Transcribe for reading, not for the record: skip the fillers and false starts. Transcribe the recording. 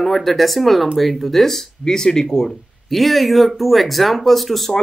Convert the decimal number into this BCD code. Here you have two examples to solve.